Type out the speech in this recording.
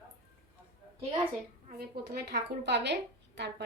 ঠিক আছে, আগে প্রথমে ঠাকুর পাবে, তারপর।